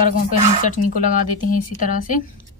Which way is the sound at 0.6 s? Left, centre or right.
Left.